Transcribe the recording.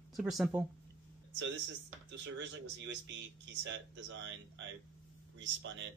Super simple. So this originally was a USB keyset design. I respun it.